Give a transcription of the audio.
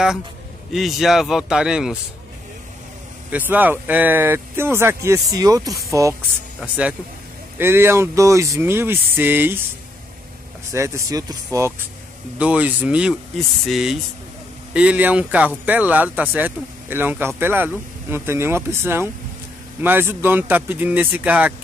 E já voltaremos. Pessoal, temos aqui esse outro Fox, tá certo? Ele é um 2006, tá certo? Esse outro Fox 2006. Ele é um carro pelado, tá certo? Ele é um carro pelado, não tem nenhuma opção. Mas o dono tá pedindo nesse carro aqui.